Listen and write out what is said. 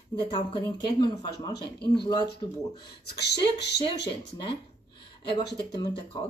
Ainda está um bocadinho quente, mas não faz mal, gente. E nos lados do bolo. Se crescer, cresceu, gente, né? Eu acho até que tem muita calda.